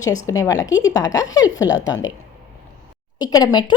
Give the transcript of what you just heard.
చేసుకునే వాళ్ళకి ఇది బాగా హెల్ప్ఫుల్ అవుతుంది. ఇక్కడ మెట్రో.